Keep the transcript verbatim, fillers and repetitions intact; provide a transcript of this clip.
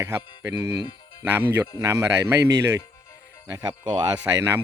นะครับ เป็นน้ำหยดน้ำอะไรไม่มีเลย นะครับ ก็อาศัยน้ำ